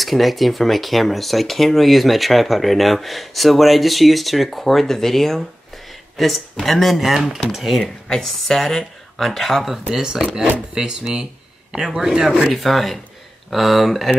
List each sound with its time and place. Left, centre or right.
0.0 s speech: centre
12.5 s speech: centre